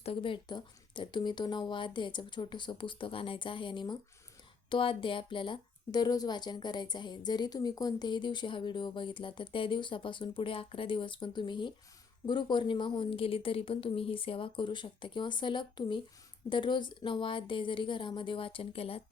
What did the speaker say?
भेटतं, तर तुम्ही तो 9वा अध्यायाचं छोटंसं पुस्तक आणायचं आहे आणि मग तो अध्याय आपल्याला दररोज वाचन करायचं आहे. जरी तुम्ही कोणत्याही दिवशी हा व्हिडिओ बघितला तर त्या दिवसापासून पुढे 11 दिवस पण तुम्ही ही गुरुपौर्णिमा होऊन गेली तरी पण तुम्ही ही सेवा करू शकता किंवा सलग तुम्ही दररोज 9वा अध्याय जरी घरामध्ये वाचन केला.